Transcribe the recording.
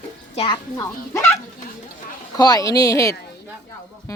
จับเนาะ ข่อยนี่เห็ด